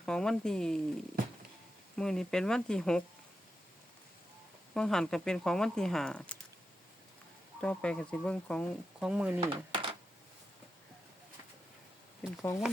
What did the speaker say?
ของวันที่ มื้อนี้เป็นวันที่ 6 ว่างหันก็เป็นของวันที่ 5 ต่อไปก็สิเบิ่งของมื้อนี้ เป็นของวัน